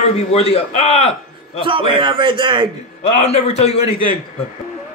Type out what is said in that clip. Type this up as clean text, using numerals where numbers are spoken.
Be worthy of. Ah! Tell me everything! I'll never tell you anything.